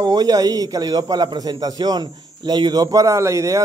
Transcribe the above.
Olla ahí, que le ayudó para la presentación, le ayudó para la idea.